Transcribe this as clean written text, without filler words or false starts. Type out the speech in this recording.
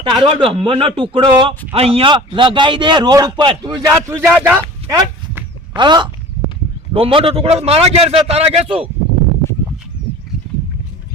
તારો ડોમરનો ટુકડો અહીંયા લગાઈ દે રોડ ઉપર. તું જા, તું જા, જા હેડ. હા, ડોમરનો ટુકડો મારા ઘેર છે, તારા ઘેર શું?